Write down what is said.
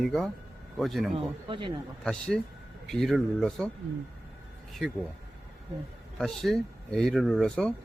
A가 꺼지는 거. 꺼지는 거. 다시 B를 눌러서 켜고 다시 A를 눌러서.